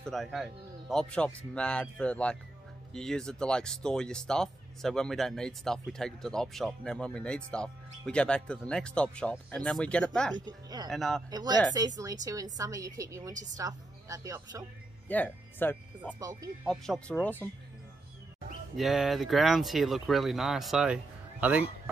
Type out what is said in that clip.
Today, hey, the op shop's mad for like, you use it to like store your stuff. So when we don't need stuff, we take it to the op shop, and then when we need stuff, we go back to the next op shop, and then we get it back. Yeah. And it works seasonally too. In summer, you keep your winter stuff at the op shop. Yeah, so because it's bulky. Op shops are awesome. Yeah, the grounds here look really nice, eh? I think.